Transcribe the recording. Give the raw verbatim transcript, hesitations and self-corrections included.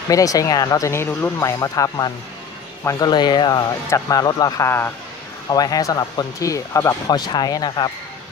ไม่ได้ใช้งานแล้วทีนี้รุ่นใหม่มาทับมัน มันก็เลยจัดมาลดราคา เอาไว้ให้สำหรับคนที่เอาแบบพอใช้นะครับ